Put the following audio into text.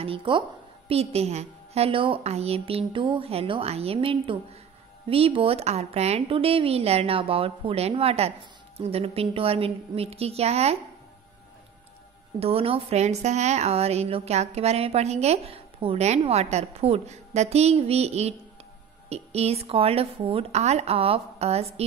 पानी को पीते हैं। Hello, I am Pintu. Hello, I am Mintu. We both are friend. Today we learn about food and water. दोनों पिंटू और मिटकी क्या है, दोनों फ्रेंड्स हैं और इन लोग क्या के बारे में पढ़ेंगे, food and water. Food, the thing we eat is called food. All of us.